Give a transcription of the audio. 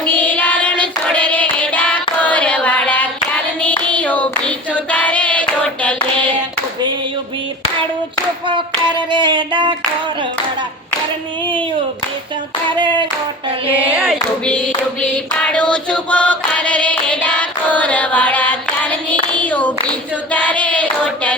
રંગીલા રણ છોડ રે ડાકોર વાળા, ક્યારની ઊભી છું તારે ઓટલે. ઊભી ઊભી પાડું છું પોકાર રે ડાકોર વાળા, ક્યારની ઊભી છું તારે ઓટલે. ઊભી ઊભી પાડું છું પોકાર રે ડાકોર વાળા, ક્યારની ઊભી છું તારે ઓટલે.